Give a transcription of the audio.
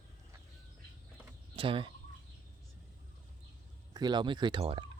ใช่ไหม คือเราไม่เคยถอดอะ